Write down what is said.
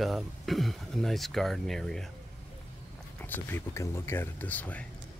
A nice garden area so people can look at it this way.